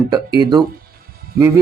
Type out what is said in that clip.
ಇದು. ವಿವಿಧ.